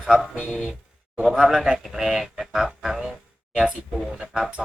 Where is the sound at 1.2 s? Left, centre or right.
Centre.